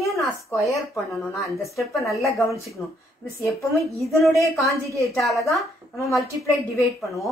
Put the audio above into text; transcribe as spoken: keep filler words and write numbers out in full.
நான் ஸ்கொயர் பண்ணணும்னா இந்த ஸ்டெப்பை நல்லா கவனிச்சுக்கணும் மிஸ். எப்பவுமே இதனுடைய காஞ்சுகேட்டால தான் நம்ம மல்டிப்ளை டிவைட் பண்ணுவோம்.